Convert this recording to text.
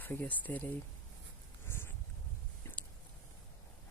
Göstereyim.